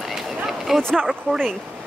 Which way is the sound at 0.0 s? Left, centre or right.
Centre.